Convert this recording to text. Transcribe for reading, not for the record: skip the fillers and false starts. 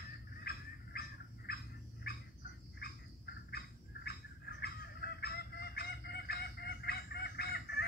(no speech)